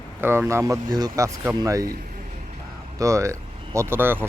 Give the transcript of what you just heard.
কারণ আমার যেহেতু কাজ কাম নাই, তো অত টাকা খরচ।